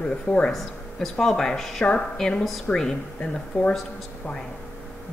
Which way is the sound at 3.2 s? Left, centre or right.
Left.